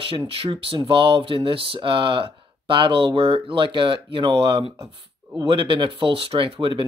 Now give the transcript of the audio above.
Russian troops involved in this battle were like a, you know, would have been at full strength, would have been